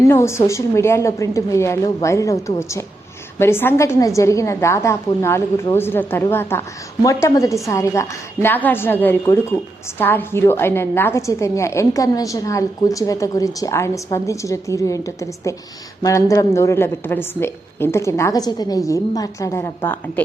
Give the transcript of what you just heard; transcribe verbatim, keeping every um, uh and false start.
ఎన్నో సోషల్ మీడియాలో, ప్రింట్ మీడియాలో వైరల్ అవుతూ వచ్చాయి. మరి సంఘటన జరిగిన దాదాపు నాలుగు రోజుల తరువాత మొట్టమొదటిసారిగా నాగార్జున గారి కొడుకు, స్టార్ హీరో అయిన Naga Chaitanya N convention hall కూల్చివేత గురించి ఆయన స్పందించిన తీరు ఏంటో తెలిస్తే మనందరం నోరెళ్ల పెట్టవలసిందే. ఇంతకీ నాగ చైతన్య ఏం మాట్లాడారబ్బా అంటే.